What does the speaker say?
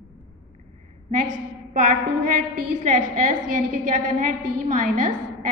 Next part 2 है T/S, यानी कि क्या करना है, T minus.